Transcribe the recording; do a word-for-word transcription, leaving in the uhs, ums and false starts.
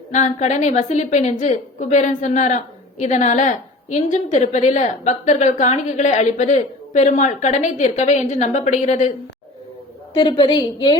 நான் கடனை வசூலிப்பேன் என்று குபேரன் சொன்னாராம். இதனால இன்றும் திருப்பதியில பக்தர்கள் காணிக்கைகளை அளிப்பது பெருமாள் கடனை தீர்க்கவே என்று நம்பப்படுகிறது. திருப்பதி.